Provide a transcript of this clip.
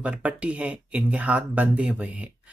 पर पट्टी है, इनके हाथ बंधे हुए हैं।